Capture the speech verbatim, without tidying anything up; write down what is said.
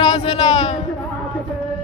La.